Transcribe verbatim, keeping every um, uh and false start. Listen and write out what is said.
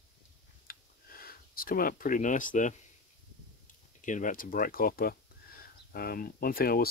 It's come out pretty nice there. Again, back to bright copper. Um, one thing I will